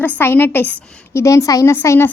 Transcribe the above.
ಸೈನಟೈಸ್. ಇದೇನು ಸೈನಸ್.